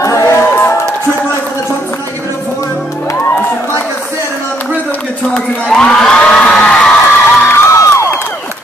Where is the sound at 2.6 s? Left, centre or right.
Left.